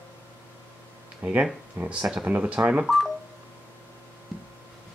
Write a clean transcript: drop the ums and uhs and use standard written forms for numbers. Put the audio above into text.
There you go. Set up another timer.